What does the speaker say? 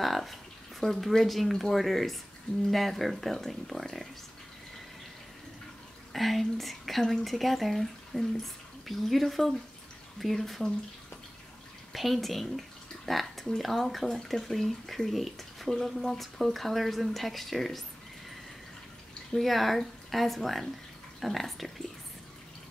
Love for bridging borders, never building borders. And coming together in this beautiful, beautiful painting that we all collectively create, full of multiple colors and textures. We are, as one, a masterpiece.